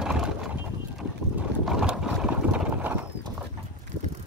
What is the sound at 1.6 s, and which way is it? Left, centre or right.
Boat, centre.